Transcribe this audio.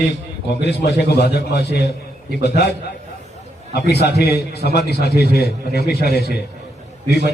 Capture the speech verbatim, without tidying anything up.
કોંગ્રેસમાં છે કે ભાજપમાં છે, એ બધા જ આપણી સાથે, સમાજની સાથે છે અને હંમેશા રહેશે એવી.